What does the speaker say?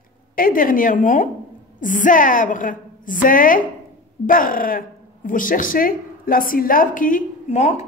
Et dernièrement, zèbre, zèbre. Vous cherchez la syllabe qui manque.